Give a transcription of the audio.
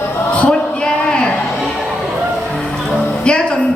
โคตรแย่ แย่จน